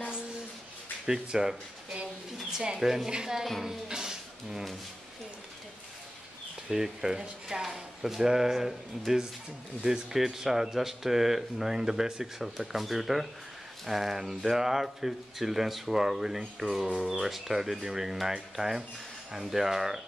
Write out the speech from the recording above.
Picture. Pen. ठीक है। So these kids are just knowing the basics of the computer, and there are few children who are willing to study during night time, and they are.